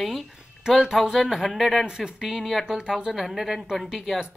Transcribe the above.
12,115 या 12,120 के आसपास।